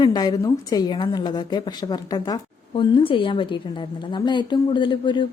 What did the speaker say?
ഉണ്ടായിരുന്നു ചെയ്യണം എന്നുള്ളതൊക്കെ. പക്ഷെ പറഞ്ഞിട്ടെന്താ, ഒന്നും ചെയ്യാൻ പറ്റിയിട്ടുണ്ടായിരുന്നില്ല. നമ്മൾ ഏറ്റവും കൂടുതൽ ഇപ്പോൾ ഒരു